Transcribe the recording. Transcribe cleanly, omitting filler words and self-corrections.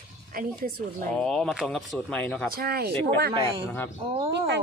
อันนี้คือสูตรใหม่ อ๋อ มาตรงกับสูตรใหม่เนาะครับ ใช่ เลข เพราะว่า 88นะครับ โอ้ พี่ตัง